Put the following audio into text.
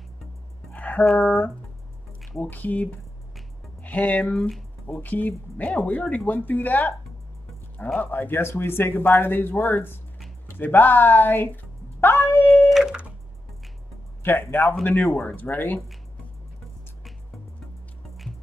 Her, we'll keep. Him, we'll keep. Man, we already went through that. Oh, I guess we say goodbye to these words. Say bye. Bye. Okay, now for the new words. Ready?